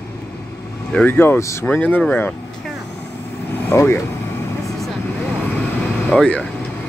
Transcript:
There he goes, swinging it around. Oh yeah. This is unreal. Oh yeah.